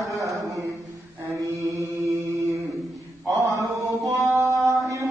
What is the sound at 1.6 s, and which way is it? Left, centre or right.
Chant, right.